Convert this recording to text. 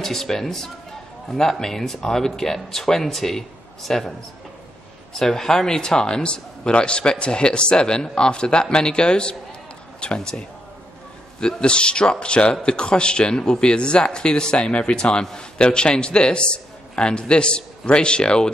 Spins, and that means I would get 20 sevens. So how many times would I expect to hit a 7 after that many goes? 20. The structure, the question will be exactly the same every time. They'll change this and this ratio.